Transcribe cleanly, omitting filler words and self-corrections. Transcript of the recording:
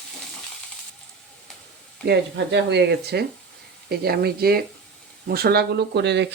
পেঁয়াজ ভাজা হয়ে গেছে। এই যে আমি যে মশলাগুলো করে রেখে।